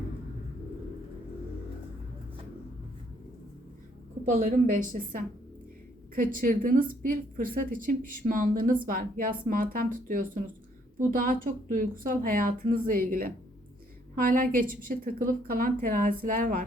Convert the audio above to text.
Kupaların beşlisi. Kaçırdığınız bir fırsat için pişmanlığınız var. Yas matem tutuyorsunuz. Bu daha çok duygusal hayatınızla ilgili. Hala geçmişe takılıp kalan teraziler var.